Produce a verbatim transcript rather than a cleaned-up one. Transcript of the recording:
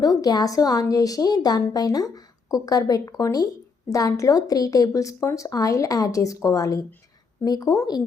ఇప్పుడు gas on చేసి దానిపైన కుక్కర్ పెట్టుకొని దాంట్లో three tablespoons oil add చేసుకోవాలి. మీకు.